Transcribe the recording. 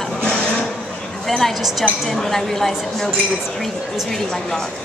Then I just jumped in when I realized that nobody was reading my blog.